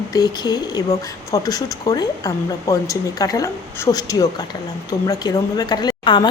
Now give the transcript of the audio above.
দেখে এবং ফটোশ্যুট করে আমরা পঞ্চমী কাটালাম, ষষ্ঠীও কাটালাম। তোমরা কীরমভাবে কাটালে? আমার।